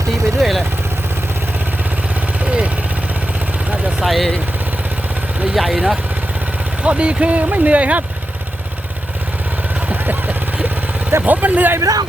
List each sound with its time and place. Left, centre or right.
0.1 s vehicle: centre
2.4 s vehicle: right
4.0 s vehicle: centre
5.5 s speech: centre
6.8 s speech: right
9.9 s vehicle: right
11.3 s speech: right
11.8 s a man's voice: right